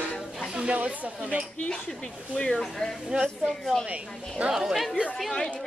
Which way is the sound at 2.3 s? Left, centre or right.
Left.